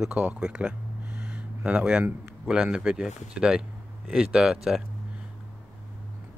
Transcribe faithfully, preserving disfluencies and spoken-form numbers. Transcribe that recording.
The car quickly, and that we end will end the video for today. It is dirty.